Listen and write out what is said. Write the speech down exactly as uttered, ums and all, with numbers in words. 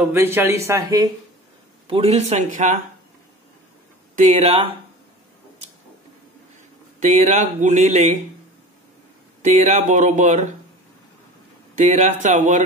चव्वेचाळीस आहे. पुढील संख्या तेरा, तेरा गुणिले तेरा बरोबर तेराचा वर्ग.